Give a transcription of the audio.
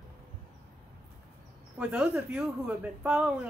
For those of you who have been following